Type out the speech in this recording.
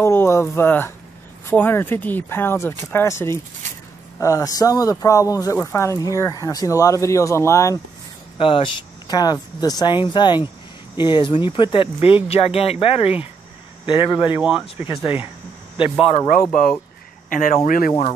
Total of 450 pounds of capacity. Some of the problems that we're finding here, and I've seen a lot of videos online, kind of the same thing, is when you put that big gigantic battery that everybody wants because they bought a rowboat and they don't really want to.